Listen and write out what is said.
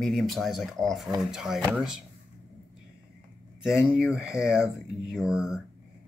Medium size, like off-road tires. Then you have your